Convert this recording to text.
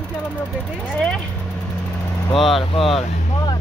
Ela me obedece? É. Bora, bora. Bora.